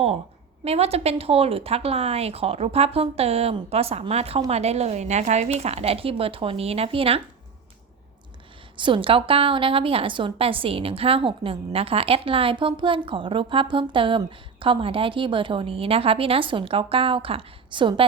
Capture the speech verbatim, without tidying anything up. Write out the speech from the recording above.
ไม่ว่าจะเป็นโทรหรือทักไลน์ขอรูปภาพเพิ่มเติม ก็สามารถเข้ามาได้เลยนะคะพี่ๆค่ะได้ที่เบอร์โทรนี้นะพี่นะ ศูนย์เก้าเก้า นะคะพี่ค่ะศูนย์แปดสี่หนึ่งห้าหกหนึ่ง นะคะ add ไลน์เพิ่มเพื่อนขอรูปภาพเพิ่มเติม เข้ามาได้ที่เบอร์โทรนี้นะคะพี่นะ ศูนย์เก้าเก้า ค่ะ ศูนย์แปด